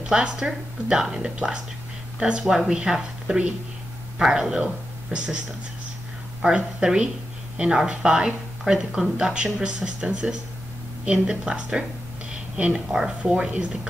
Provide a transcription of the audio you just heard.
Plaster or down in the plaster. That's why we have three parallel resistances. R3 and R5 are the conduction resistances in the plaster, and R4 is the